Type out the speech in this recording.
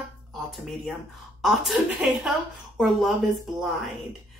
Ultimatum, or Love is Blind.